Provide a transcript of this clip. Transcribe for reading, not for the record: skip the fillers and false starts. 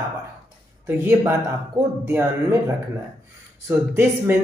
होता है। तो ये बात आपको ध्यान में रखना है। So this means.